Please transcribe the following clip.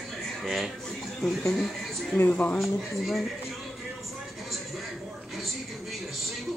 Yeah. You can move on if you like.